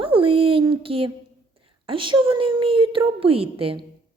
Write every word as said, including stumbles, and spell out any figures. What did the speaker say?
Маленькі. А що вони вміють робити?